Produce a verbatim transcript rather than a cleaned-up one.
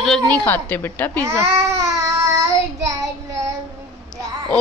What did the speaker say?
रोज नहीं खाते बेटा पिज़्ज़ा।